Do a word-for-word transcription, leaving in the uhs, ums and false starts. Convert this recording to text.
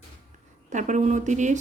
তারপরে উনতিরিশ।